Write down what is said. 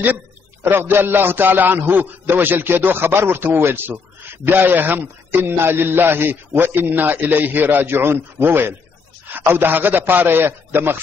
رضی الله تعالی عنه د وژل کېدو خبر ورته وویل سو، بیا یې هم انا لله و انا الیه راجعون وویل او د هغه دپاره یې د.